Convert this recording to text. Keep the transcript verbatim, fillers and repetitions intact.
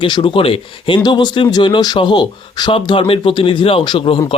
শুরু করে হিন্দু, মুসলিম, জৈন সহ সব ধর্মের প্রতিনিধিরা অংশগ্রহণ করেন।